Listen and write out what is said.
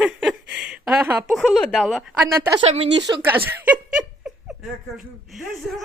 Ага, похолодало. А Наташа мені що каже? Я кажу, десь.